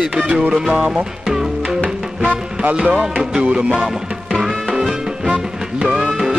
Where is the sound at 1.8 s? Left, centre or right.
Right.